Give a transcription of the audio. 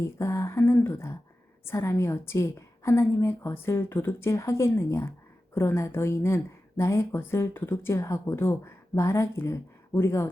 하는도다. 사람이 어찌 하나님의 것을 도둑질하겠느냐? 그러나 너희는 나의 것을 도둑질하고도 말하기를 우리가.